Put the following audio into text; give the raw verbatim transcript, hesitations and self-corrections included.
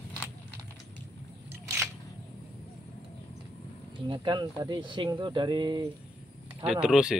Ingatkan tadi sing tuh dari sana. Ya terus ya.